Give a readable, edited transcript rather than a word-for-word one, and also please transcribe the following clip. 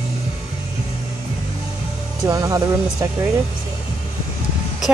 Do you want to know how the room is decorated?